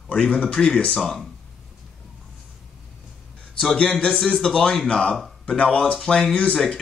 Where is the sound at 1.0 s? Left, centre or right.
Centre.